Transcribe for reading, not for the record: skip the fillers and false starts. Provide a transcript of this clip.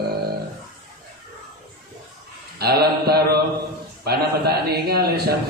Alam tara, ponapa ta' nèngalè sampèyan?